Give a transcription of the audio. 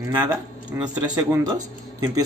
Nada, unos 3 segundos, y empieza.